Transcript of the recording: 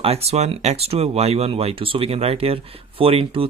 X1, x2, y1, y2. So we can write here 4 into